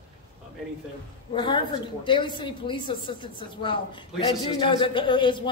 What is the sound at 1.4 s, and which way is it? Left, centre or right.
A woman's voice, centre.